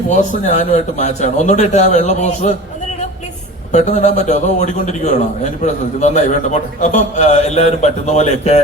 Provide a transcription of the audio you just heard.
Poster ഞാനുമായിട്ട് മാച്ചാണ്. ഒന്നുകൂടി ഇട്ട് ആ വെള്ള പോസ്റ്റർ. ഒന്നുകൂടി പ്ലീസ്. പെട്ടെന്ന് ഇടാൻ പറ്റുമോ അതോ ഓടിക്കൊണ്ടിരിക്കുകയാണോ? ഞാനിപ്പോഴാ ശ്രദ്ധിച്ചത്. നന്നായി, വേണ്ട, പോട്ടെ. അപ്പം എല്ലാവരും പറ്റുന്ന പോലെയൊക്കെ.